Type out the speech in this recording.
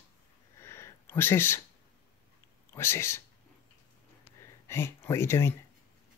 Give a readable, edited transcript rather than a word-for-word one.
What's this? What's this? Hey, what are you doing?